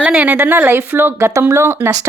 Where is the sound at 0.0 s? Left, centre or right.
Centre.